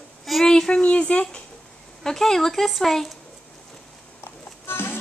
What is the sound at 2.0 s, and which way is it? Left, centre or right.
Speech, centre.